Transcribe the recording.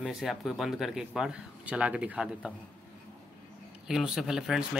मैं इसे आपको बंद करके एक बार चला के दिखा देता हूँ, लेकिन उससे पहले फ्रेंड्स मैं